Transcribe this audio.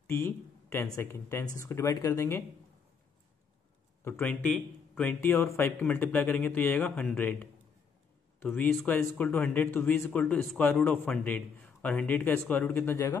T 10 second, 10 से इसको divide कर देंगे तो 20 और 5 के मल्टीप्लाई करेंगे तो ये आएगा 100। तो v square equal to 100, तो v is equal to square root of 100 और 100 का स्क्वायर रूट कितना जाएगा?